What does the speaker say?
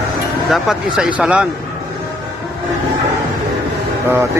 Dapat isa-isa lang.